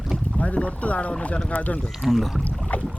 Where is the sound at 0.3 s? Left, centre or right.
Left.